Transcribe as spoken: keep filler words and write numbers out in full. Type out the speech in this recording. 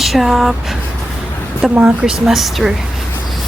Shop. Ito mga Christmas tree.